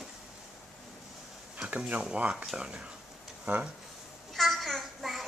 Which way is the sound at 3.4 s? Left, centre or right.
Right.